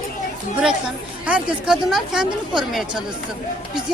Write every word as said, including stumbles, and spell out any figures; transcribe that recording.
Bırakın. Herkes, kadınlar kendini korumaya çalışsın. Biz